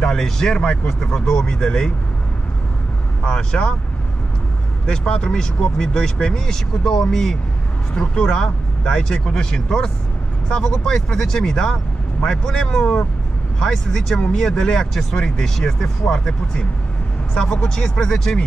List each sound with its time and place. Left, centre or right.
0.0 s speech: centre
3.3 s speech: left
4.8 s speech: centre
17.3 s speech: centre